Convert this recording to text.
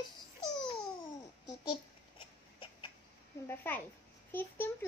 Titit. Number 5. 15.